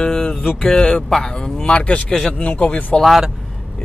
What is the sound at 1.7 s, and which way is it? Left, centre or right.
Music, left.